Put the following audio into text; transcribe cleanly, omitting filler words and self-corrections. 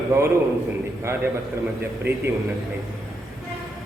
గౌరవం ఉంటుంది భార్యాభర్తల మధ్య ప్రీతి ఉన్నట్లయితే.